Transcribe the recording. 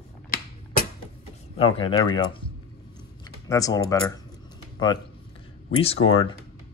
Okay, there we go. That's a little better. But we scored.